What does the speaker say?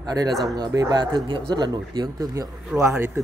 Đây là dòng B3 thương hiệu rất là nổi tiếng, thương hiệu loa đến từ.